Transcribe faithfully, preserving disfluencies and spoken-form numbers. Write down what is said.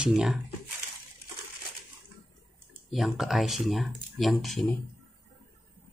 Yang ke I C-nya yang di sini.